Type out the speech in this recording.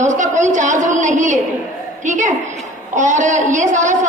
उसका कोई चार्ज हम नहीं लेते, ठीक है। और ये सारा।